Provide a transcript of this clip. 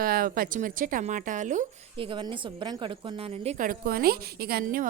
పచ్చిమిర్చి, టమాటాలు ఇవన్నీ శుభ్రం కడుక్కున్నానండి. కడుక్కొని ఇక అన్నీ.